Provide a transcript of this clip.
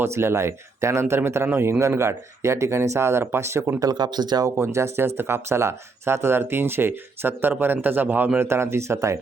पोहोचलेला आहे. त्यानंतर मित्रांनो, हिंगणघाट या ठिकाणी 6500 क्विंटल कापसाची आवक होऊन जास्तीत जास्त कापसाला 7370पर्यंतचा भाव मिळताना दिसत आहे.